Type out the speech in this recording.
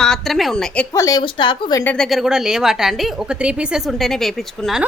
మాత్రమే ఉన్నాయి, ఎక్కువ లేవు స్టాకు. వెండర్ దగ్గర కూడా లేవాట అండి. ఒక 3 పీసెస్ ఉంటేనే వేపించుకున్నాను.